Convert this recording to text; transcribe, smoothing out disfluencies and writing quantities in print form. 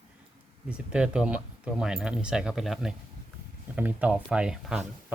Resistor ตัวใหม่นะฮะมีใส่เข้าไปแล้วนี่ แล้วก็มีต่อไฟผ่าน